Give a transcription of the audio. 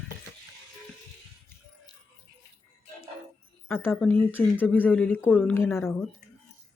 आता आपण ही चिंच भिजवलेली कोळून घेणार आहोत.